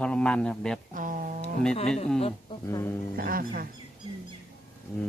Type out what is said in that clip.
รมานนะแบบ อ๋อ ไม่ ค่ะค่ะ อืม